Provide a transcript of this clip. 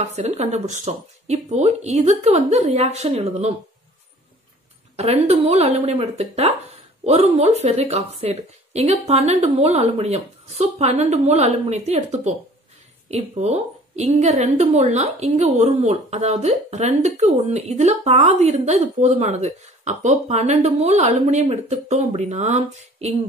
Oxide கண்டுபிடிச்சிட்டோம். இப்போ இதுக்கு வந்து ரியாக்ஷன் எழுதணும். 2 மோல் அலுமினியம் எடுத்துக்கிட்டா 1 mole ferric oxide. இங்க 12 mole aluminium. So 12 mole அலுமினியத்தை எடுத்துப்போம். இப்போ இங்க 2 மோல்னா இங்க 1 மோல், அதாவது 2க்கு 1. இதுல பாதி இருந்தா இது போதுமானது. அப்போ 12 மோல் அலுமினியம் எடுத்துக்கிட்டோம் அப்படின்னா இங்க